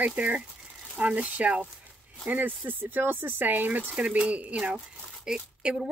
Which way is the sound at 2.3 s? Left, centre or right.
Right.